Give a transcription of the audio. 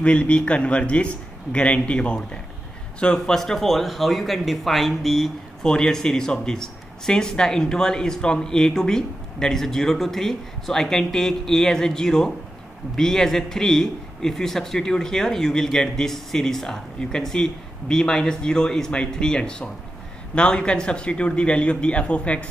Will be converges, guarantee about that. So first of all, how you can define the Fourier series of this? Since the interval is from a to b, that is a 0 to 3, so I can take a as a 0, b as a 3. If you substitute here, you will get this series R. You can see b minus 0 is my 3 and so on. Now you can substitute the value of the f of x.